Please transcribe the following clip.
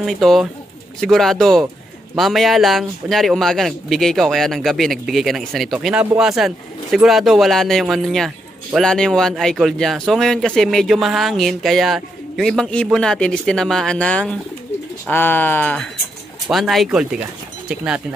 Nito, sigurado, mamaya lang, kunyari umaga nagbigay ka o kaya ng gabi nagbigay ka ng isa nito. Kinabukasan, sigurado wala na yung ano niya, wala na yung one eye cold niya. So ngayon kasi medyo mahangin, kaya yung ibang ibon natin is tinamaan ng one eye cold. Teka, check natin.